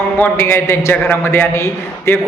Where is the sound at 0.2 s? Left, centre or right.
Left.